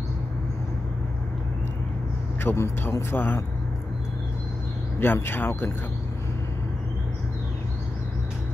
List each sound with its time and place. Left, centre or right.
2.4 s a man's voice: left
5.0 s a man's voice: left